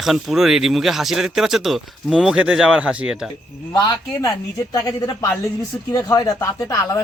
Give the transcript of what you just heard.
এখন পুরো রেডি, মুখে হাসিটা দেখতে পাচ্ছ তো, মোমো খেতে যাওয়ার হাসি এটা। মাকে না নিজের টাকা যদি একটা পার্লে বিস্কুট কিনে খাওয়াই না, তাতে একটা আলাদা।